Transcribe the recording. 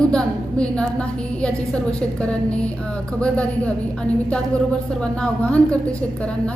अनुदान मिळणार नाही याची सर्व शेतकऱ्यांनी खबरदारी घ्यावी. आणि मी त्याचबरोबर सर्वांना आवाहन करते शेतकऱ्यांना.